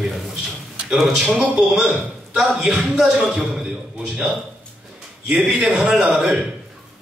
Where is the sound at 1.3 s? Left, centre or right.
Right.